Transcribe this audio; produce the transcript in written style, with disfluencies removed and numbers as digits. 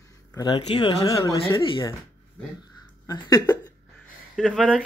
¿Para qué iba a llevar a la romicería? ¿Ves? ¿Pero para qué?